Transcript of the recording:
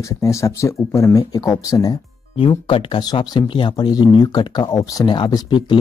देख सकते हैं सबसे ऊपर में एक ऑप्शन है न्यू कट का। सो आप सिंपली यहाँ पर ये जो न्यू कट का ऑप्शन है आप इस पर क्लिक।